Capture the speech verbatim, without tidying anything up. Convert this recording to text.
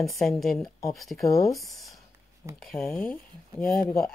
Transcending obstacles. Okay. Yeah, we got